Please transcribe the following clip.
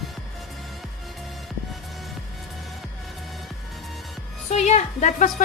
So yeah, that was for